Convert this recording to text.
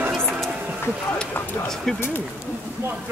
What you do?